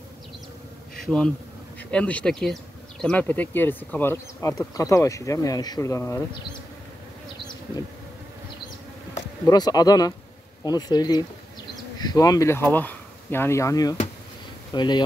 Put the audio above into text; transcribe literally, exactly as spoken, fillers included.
Şu an şu en dıştaki temel petek, gerisi kabarık. Artık kata başlayacağım. Yani şuradan ağrı. Burası Adana. Onu söyleyeyim. Şu an bile hava yani yanıyor. Öyle.